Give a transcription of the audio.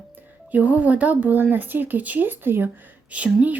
Його вода була настільки чистою, що в ній